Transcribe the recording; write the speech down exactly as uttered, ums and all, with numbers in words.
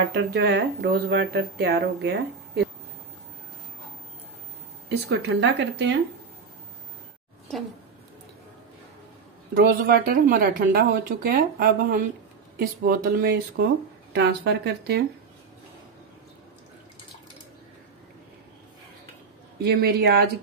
Water जो है, rose water तैयार हो गया है। इसको ठंडा करते हैं। रोज वाटर हमारा ठंडा हो चुका है। अब हम इस बोतल में इसको ट्रांसफर करते हैं। ये मेरी आज।